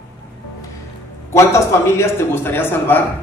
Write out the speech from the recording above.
¿Cuántas familias te gustaría salvar?